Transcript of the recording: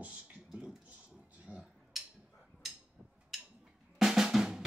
Påskblues.